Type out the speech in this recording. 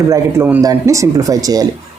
బ్రాకెట్లో ఉన్న దాంట్ని సింప్లిఫై చేయాలి.